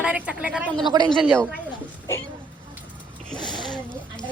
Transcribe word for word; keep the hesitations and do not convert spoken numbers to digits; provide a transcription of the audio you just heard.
Direct चकल्या करतो, नको टेन्शन घेऊ.